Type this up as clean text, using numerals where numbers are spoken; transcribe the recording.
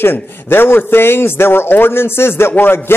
There were things, there were ordinances that were against.